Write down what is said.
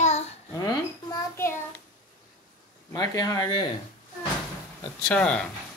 माँ के यहाँ आ गए। अच्छा।